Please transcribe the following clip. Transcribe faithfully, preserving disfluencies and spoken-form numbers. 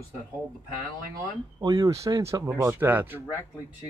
That hold the paneling on. Oh, you were saying something about They're screwed that. Directly to.